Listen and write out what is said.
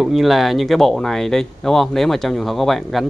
Như là những cái bộ này đi, đúng không? Nếu mà trong trường hợp các bạn gắn.